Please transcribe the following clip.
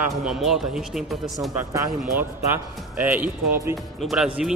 Uma moto, a gente tem proteção para carro e moto, tá? E cobre no Brasil.